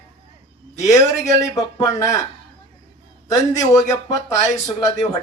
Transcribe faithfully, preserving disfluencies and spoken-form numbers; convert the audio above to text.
ದೇವರಿಗೆಳಿ ಬಪ್ಪಣ್ಣ, ತಂದಿ ಹೋಗ್ಯಪ್ಪ, ತಾಯಿ ಸುಗ್ಲಾದೇವಿ.